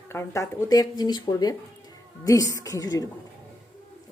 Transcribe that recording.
কারণ তাতে ওতে এক জিনিস পড়বে, দিস খেজুরের গুড়।